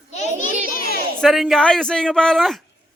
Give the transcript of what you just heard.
சரி, இங்க ஆய்வு செய்யுங்க பாருங்க.